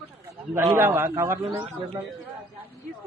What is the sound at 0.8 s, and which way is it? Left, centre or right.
Speech, right.